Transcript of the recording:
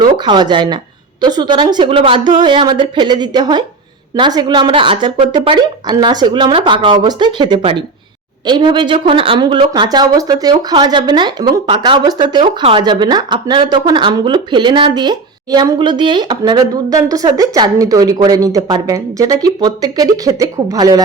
খাওয়া যায় না। তো সুতরাং সেগুলো বাধ্য হয়ে আমাদের ফেলে দিতে হয়। না সেগুলো আমরা আচার করতে পারি আর না সেগুলো আমরা পাকা অবস্থায় খেতে পারি। এইভাবে যখন আমগুলো কাঁচা অবস্থাতেও খাওয়া যাবে না এবং পাকা অবস্থাতেও খাওয়া যাবে না, আপনারা তখন আমগুলো ফেলে না দিয়ে এই আমগুলো দিয়েই আপনারা দুর্দান্ত সাথে চাটনি তৈরি করে নিতে পারবেন, যেটা কি প্রত্যেকেরই খেতে খুব ভালো লাগে।